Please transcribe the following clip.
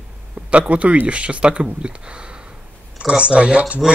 Так вот увидишь, сейчас так и будет. Стоят.